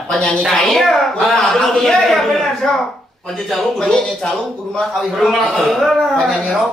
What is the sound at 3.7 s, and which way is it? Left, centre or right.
A man's voice, centre.